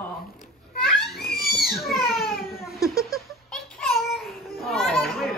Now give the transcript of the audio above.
Oh, wait.